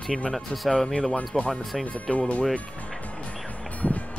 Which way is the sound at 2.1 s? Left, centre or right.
Left.